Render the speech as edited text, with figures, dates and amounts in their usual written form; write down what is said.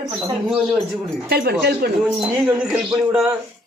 நீ கொஞ்சம் வச்சு கொடு. ஹெல்ப் பண்ணு, ஹெல்ப் பண்ணு. நீ கொஞ்சம் ஹெல்ப் பண்ணி விடா.